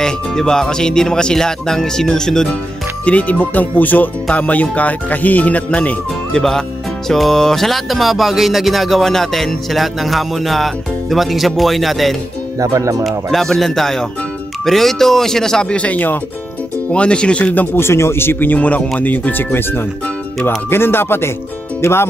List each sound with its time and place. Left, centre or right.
0.0 s speech: centre
3.1 s speech: left
7.1 s music: centre
12.5 s speech: right
13.0 s music: centre
14.6 s speech: centre
15.7 s speech: left
17.7 s speech: left